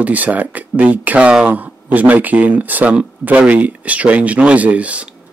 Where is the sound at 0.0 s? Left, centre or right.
Centre.